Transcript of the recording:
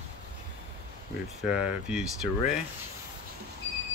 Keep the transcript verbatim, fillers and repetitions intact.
with uh, views to rear.